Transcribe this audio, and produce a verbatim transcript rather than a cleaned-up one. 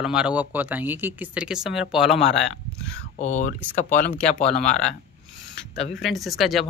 Problem आ रहा है वो आपको बताएंगे कि किस तरीके से मेरा प्रॉब्लम आ रहा है और इसका प्रॉब्लम क्या प्रॉब्लम आ रहा है। तभी फ्रेंड्स इसका जब।